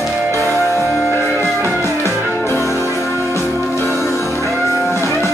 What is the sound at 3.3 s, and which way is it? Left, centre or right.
Music, left.